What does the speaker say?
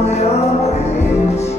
Your age.